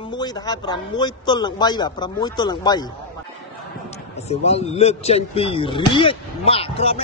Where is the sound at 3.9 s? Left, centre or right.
Centre.